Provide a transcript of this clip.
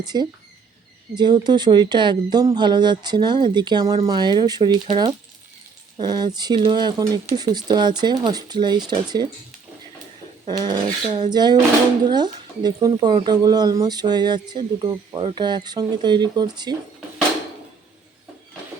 যেহেতু শরীরটা একদম ভালো যাচ্ছে না, এদিকে আমার মায়েরও শরীর খারাপ ছিল, এখন একটু সুস্থ আছে, হসপিটালাইজড আছে। তা যাই হোক বন্ধুরা, দেখুন পরোটাগুলো অলমোস্ট হয়ে যাচ্ছে। দুটো পরোটা একসঙ্গে তৈরি করছি।